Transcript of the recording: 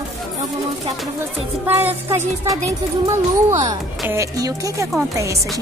Eu vou mostrar pra vocês. E parece que a gente tá dentro de uma lua. E o que que acontece? A